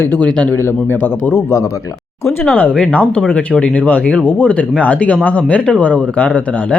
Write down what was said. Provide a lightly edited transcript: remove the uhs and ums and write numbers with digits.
இது குறித்து அந்த வீடியோல முழுமையாக பார்க்க போறோம். வாங்க பார்க்கலாம். கொஞ்ச நாளாகவே நாம் தமிழர் கட்சியோட நிர்வாகிகள் ஒவ்வொருத்தருக்குமே அதிகமாக மிரட்டல் வர ஒரு காரணத்தினால